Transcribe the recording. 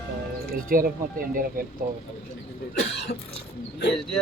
SDRF ಮತ್ತು NDRF help ತೊಗೋಬೇಕಾಗುತ್ತೆ. ಇಲ್ಲಿ SD.